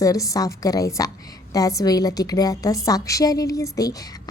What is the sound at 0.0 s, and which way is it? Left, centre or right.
A woman's voice, centre.